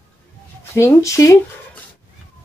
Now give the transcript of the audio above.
20.